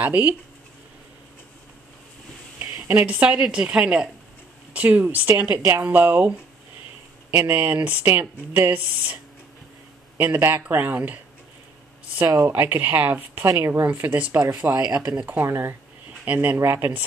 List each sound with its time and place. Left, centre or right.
0.0 s speech: right
2.9 s speech: right
3.3 s a woman's voice: centre
4.7 s speech: right
5.5 s speech: right
5.9 s speech: right
7.5 s speech: right
12.4 s speech: right
13.5 s speech: right
13.8 s speech: right
14.5 s speech: right
15.4 s speech: right
16.3 s speech: right
16.5 s speech: right